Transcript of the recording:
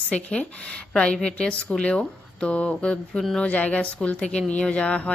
শেখে প্রাইভেটে স্কুলেও। তো ওকে বিভিন্ন জায়গায় স্কুল থেকে নিয়েও যাওয়া হয়।